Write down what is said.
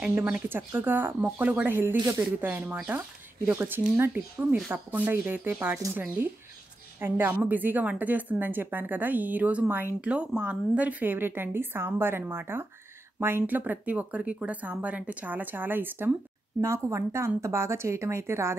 And మనకి చక్కగా మొక్కలు కూడా హెల్తీగా పెరుగుతాయి అన్నమాట. ఇది ఒక చిన్న టిప్, మీరు తప్పకుండా ఇదైతే పాటించండి. అండ్ అమ్మ బిజీగా వంట చేస్తుందని చెప్పాను కదా, ఈరోజు మా ఇంట్లో మా అందరి ఫేవరెట్ అండి సాంబార్ అనమాట. మా ఇంట్లో ప్రతి ఒక్కరికి కూడా సాంబార్ అంటే చాలా చాలా ఇష్టం. నాకు వంట అంత బాగా చేయటం అయితే రాదు.